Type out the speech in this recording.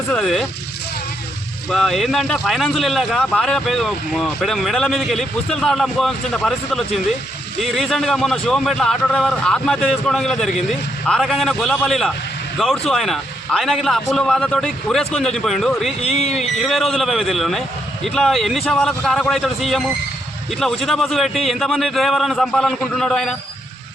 అది ఏంటంటే ఫైనాన్స్లు వెళ్ళాక భార్య మెడల మీదకి వెళ్ళి పుస్తలు తాళ్ళు అమ్ముకోవాల్సిన పరిస్థితులు వచ్చింది. ఈ రీసెంట్గా మొన్న శివంపేటలో ఆటో డ్రైవర్ ఆత్మహత్య చేసుకోవడం ఇలా జరిగింది. ఆ రకంగానే గొల్లపల్లిలో గౌడ్స్ ఆయన ఇట్లా అప్పుల బాధతోటి ఉరేసుకొని చనిపోయిండు. ఈ 20 రోజుల వ్యవధిలోనే ఇట్లా ఎన్ని శవాలకు కారకుడు అవుతాడు సీఎం? ఇట్లా ఉచిత బస్సు పెట్టి ఎంతమంది డ్రైవర్లను చంపాలనుకుంటున్నాడు ఆయన?